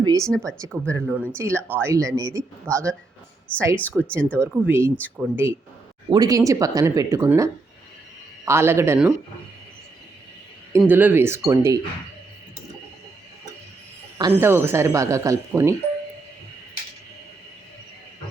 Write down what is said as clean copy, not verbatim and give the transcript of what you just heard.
వేసిన పచ్చి కొబ్బరిలో నుంచి ఇలా ఆయిల్ అనేది బాగా సైడ్స్కి వచ్చేంత వరకు వేయించుకోండి. ఉడికించి పక్కన పెట్టుకున్న ఆలగడ్డను ఇందులో వేసుకోండి. అంతా ఒకసారి బాగా కలుపుకొని.